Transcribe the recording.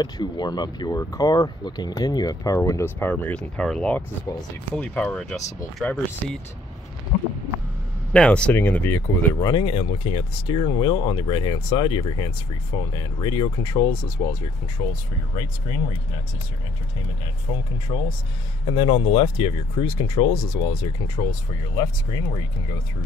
To warm up your car. Looking in, you have power windows, power mirrors, and power locks, as well as a fully power adjustable driver's seat. Now, sitting in the vehicle with it running and looking at the steering wheel on the right-hand side, you have your hands-free phone and radio controls, as well as your controls for your right screen where you can access your entertainment and phone controls. And then on the left, you have your cruise controls, as well as your controls for your left screen where you can go through